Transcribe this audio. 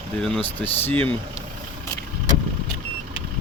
97.